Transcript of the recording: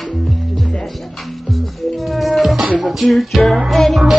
Is that, yeah. In the future. Anyway.